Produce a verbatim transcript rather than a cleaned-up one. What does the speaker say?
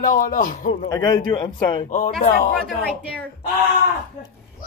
No, no, no. I gotta do it. I'm sorry. That's Oh, no. my brother no. right there. Ah!